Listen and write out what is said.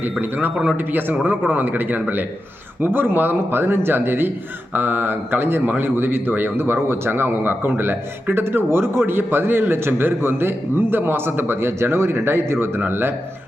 Click பண்ணிக்கோங்க. அப்புறம் notification உடனுக்குடன் வந்து கிடைக்கும் நண்பர்களே. ஒவ்வொரு மாதமும் 15ஆம் தேதி கலைஞர் மகளிர் உதவித்தொகையை வந்து வரவு வச்சாங்க அவங்கவுங்க அக்கௌண்ட்டில். கிட்டத்தட்ட 1,17,00,000 பேருக்கு வந்து இந்த மாதத்தை பார்த்தீங்கன்னா ஜனவரி 2024.